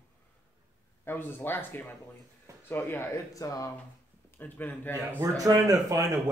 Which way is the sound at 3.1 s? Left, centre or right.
Left.